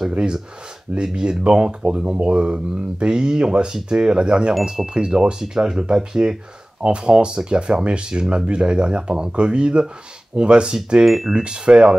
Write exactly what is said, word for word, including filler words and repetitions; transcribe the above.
Grise les billets de banque pour de nombreux pays. On va citer la dernière entreprise de recyclage de papier en France qui a fermé, si je ne m'abuse, l'année dernière pendant le Covid. On va citer Luxfer,